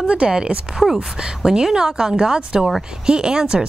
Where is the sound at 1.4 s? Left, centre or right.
Centre.